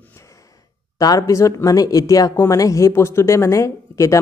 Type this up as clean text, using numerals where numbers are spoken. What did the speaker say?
তাৰপিছত মানে এতিয়া আকৌ মানে সেই পষ্টটোতে মানে কেইটা।